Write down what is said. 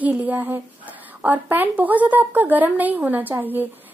घी लिया है। और पैन बहुत ज़्यादा आपका गर्म नहीं होना चाहिए।